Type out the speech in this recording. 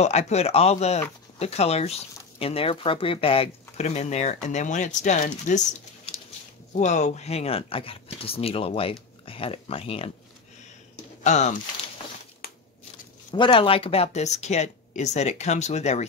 I put all the colors in their appropriate bag, put them in there, and then when it's done, this, whoa, hang on, I got to put this needle away. I had it in my hand. What I like about this kit is that it comes with everything.